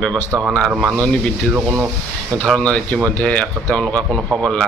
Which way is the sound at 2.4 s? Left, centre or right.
Centre.